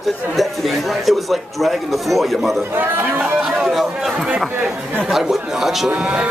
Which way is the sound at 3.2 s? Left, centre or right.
Centre.